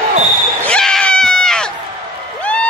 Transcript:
Yes!